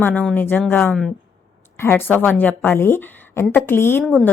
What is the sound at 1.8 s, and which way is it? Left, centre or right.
Speech, left.